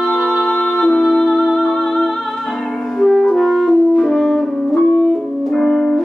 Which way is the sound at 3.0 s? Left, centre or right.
Centre.